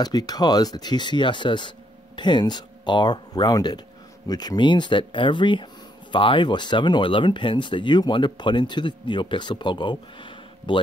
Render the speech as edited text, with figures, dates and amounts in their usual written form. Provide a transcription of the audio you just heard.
That's because the TCSS pins are rounded, which means that every 5 or 7 or 11 pins that you want to put into the, you know, PixelPogo Blade,